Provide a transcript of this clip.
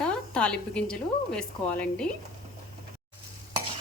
తాలింపు గింజలు వేసుకోవాలండి.